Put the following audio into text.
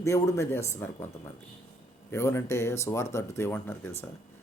దేవుడి మీద వేస్తున్నారు కొంతమంది. ఏమనంటే సువార్త అడ్డుతూ ఏమంటున్నారు తెలుసా?